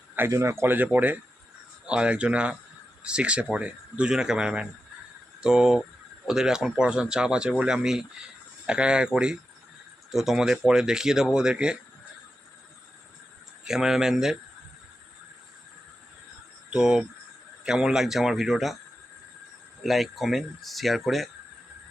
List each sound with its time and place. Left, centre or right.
0.2 s speech: right; by 11.8 s centre
13.7 s speech: centre
16.7 s speech: centre
19.8 s speech: centre